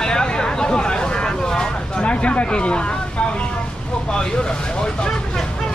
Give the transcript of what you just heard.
来，钱该给你。鲍鱼，我鲍鱼。